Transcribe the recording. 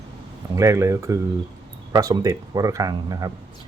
องค์แรกเลยก็คือพระสมเด็จวัดระฆังนะครับ